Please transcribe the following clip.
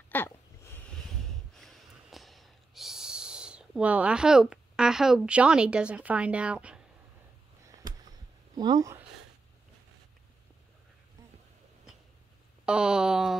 Oh. Well, I hope Johnny doesn't find out. Well.